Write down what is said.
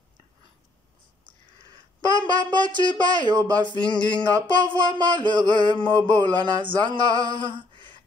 Pamba boti bayo bafingi nga pauvre malheureux mobola nazanga.